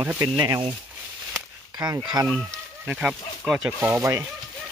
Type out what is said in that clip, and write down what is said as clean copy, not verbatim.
ถ้าเป็นแนว ข้างคันนะครับ ก็จะขอไว้